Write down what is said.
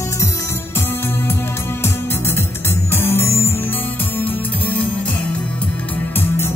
(no speech)